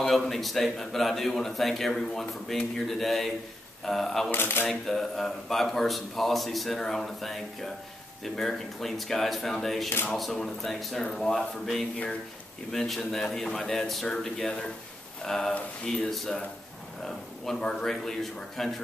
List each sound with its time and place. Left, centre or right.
0.0 s a man's voice: centre
4.3 s speech: left
4.6 s a man's voice: centre
12.7 s a man's voice: centre